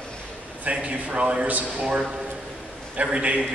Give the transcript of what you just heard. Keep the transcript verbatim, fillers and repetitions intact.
Thank you for all your support. Every day.